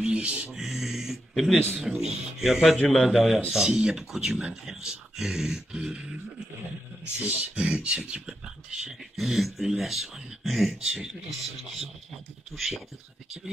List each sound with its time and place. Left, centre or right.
0.1 s music: right
0.6 s speech: centre
9.1 s speech: centre
12.5 s speech: centre